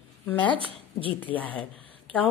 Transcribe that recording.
Match जीत लिया है। क्या?